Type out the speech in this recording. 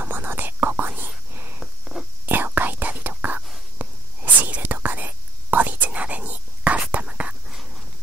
もので、ここに絵を描いたりとかシールとかでオリジナルにカスタムが。